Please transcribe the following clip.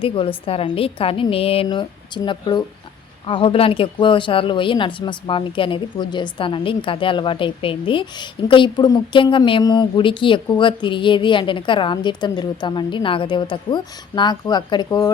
కొలుస్తారండి. కానీ నేను చిన్నప్పుడు అహోబిలానికి ఎక్కువ సార్లు పోయి నరసింహస్వామికి అనేది పూజ చేస్తానండి. ఇంకా అదే అలవాటు అయిపోయింది. ఇంకా ఇప్పుడు ముఖ్యంగా మేము గుడికి ఎక్కువగా తిరిగేది అంటే కనుక రామతీర్థం తిరుగుతామండి నాగదేవతకు. నాకు అక్కడికి.